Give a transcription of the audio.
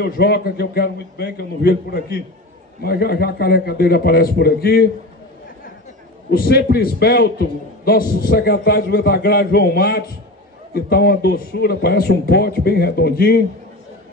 Joca, que eu quero muito bem, que eu não vi ele por aqui, mas já já a careca dele aparece por aqui. O sempre esbelto, nosso secretário de Desenvolvimento Agrário, João Matos, que está uma doçura, parece um pote bem redondinho.